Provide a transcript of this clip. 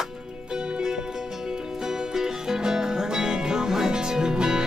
Reconnaît dans moi tout.